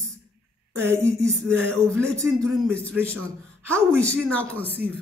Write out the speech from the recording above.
is ovulating during menstruation. How will she now conceive?